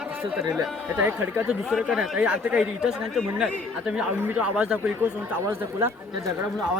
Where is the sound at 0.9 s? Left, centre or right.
Right.